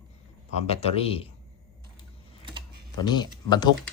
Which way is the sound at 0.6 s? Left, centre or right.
Centre.